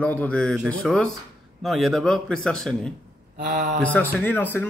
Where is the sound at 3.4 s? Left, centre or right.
Right.